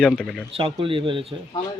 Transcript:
জানতে পেলেন? চাকু নিয়ে মেরেছে।